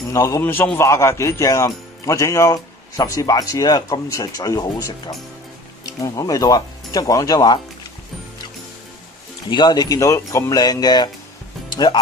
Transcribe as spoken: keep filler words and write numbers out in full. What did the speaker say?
原來咁鬆化㗎，幾正啊！我整咗十次八次咧，今次係最好食㗎。嗯，好味道啊！即係講真話，而家你見到咁靚嘅啲。